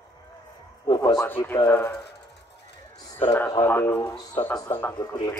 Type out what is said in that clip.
उपस्थित श्रद्धालु सत्संग प्रेमी।